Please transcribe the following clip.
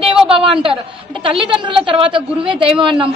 దేవో భవ అంటారు. అంటే తల్లిదండ్రుల తర్వాత గురువే దైవం అని.